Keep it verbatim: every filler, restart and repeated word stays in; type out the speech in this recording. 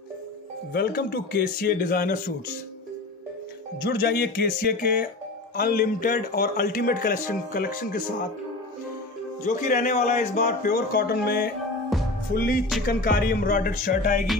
Welcome to K C A Designer Suits. जुड़ जाइए के सी ए के अनलिमिटेड और ultimate collection collection के साथ, जो कि रहने वाला है इस बार प्योर कॉटन में fully chikankari embroidered shirt आएगी।